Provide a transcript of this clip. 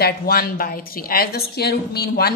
That 1 by 3. As the square root mean 1.